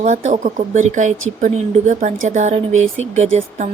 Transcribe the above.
తర్వాత ఒక కొబ్బరికాయ చిప్ప నిండుగా పంచదారని వేసి గజస్తంభం.